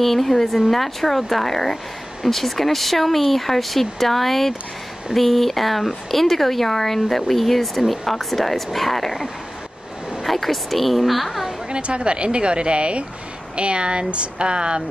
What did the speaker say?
Who is a natural dyer, and she's going to show me how she dyed the indigo yarn that we used in the oxidized pattern. Hi, Christine. Hi. We're going to talk about indigo today, and